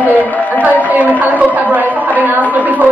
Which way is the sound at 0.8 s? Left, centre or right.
Right.